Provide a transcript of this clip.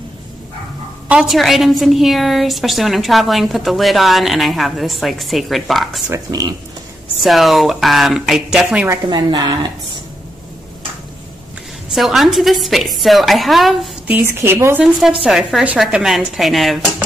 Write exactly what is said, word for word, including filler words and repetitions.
altar items in here, especially when I'm traveling, put the lid on, and I have this like sacred box with me. So um, I definitely recommend that. So onto this space. So I have these cables and stuff, so I first recommend kind of